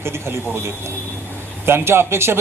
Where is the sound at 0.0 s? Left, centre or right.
Right.